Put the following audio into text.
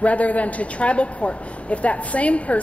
rather than to tribal court. If that same person